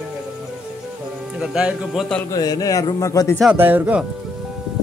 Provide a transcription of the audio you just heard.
यता दाइहरूको बोतलको हेर्ने यहाँ रुममा कति छ दाइहरूको।